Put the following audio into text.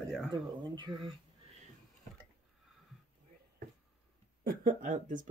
Yeah. The Rolling Tree. This.